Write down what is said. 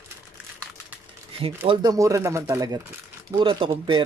Although mura naman talaga to. Mura to compare.